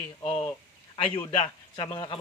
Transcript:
O ayuda sa mga.